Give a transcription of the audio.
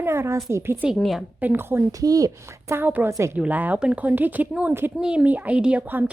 นาราศีพิจิกเนี่ยเป็นคนที่เจ้าโปรเจกต์อยู่แล้ว เป็นคนที่คิดนู่นคิดนี่มีไอเดียความ